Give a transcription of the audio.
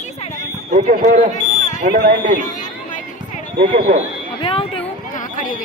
AK sir under 19 AK sir. अबे out है वो। हाँ खड़ी हो गई।